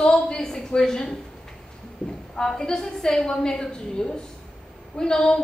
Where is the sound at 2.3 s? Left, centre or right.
Centre.